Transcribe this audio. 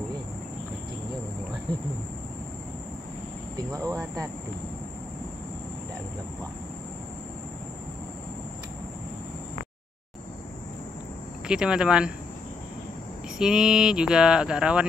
Mancingnya banyak. Tengok, oh, hati-hati. Tidak lebah. Oke teman-teman, di sini juga agak rawan.